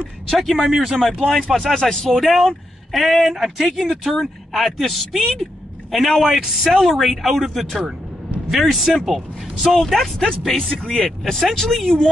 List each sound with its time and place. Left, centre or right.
0.3 s speech: centre
0.6 s speech: centre
1.2 s speech: centre
1.8 s speech: left
2.1 s a man's voice: centre
8.5 s speech: centre
10.1 s speech: centre